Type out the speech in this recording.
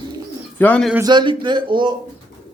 Yani özellikle o.